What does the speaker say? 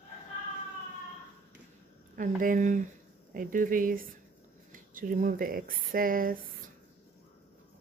And then I do this to remove the excess.